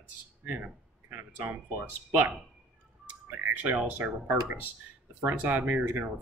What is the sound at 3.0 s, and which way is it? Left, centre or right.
Music, right.